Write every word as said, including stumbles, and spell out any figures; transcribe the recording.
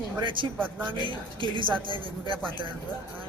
मुंब्र्याची बदनामी केली जाते वेगवेगळ्या पातळ्यांवर.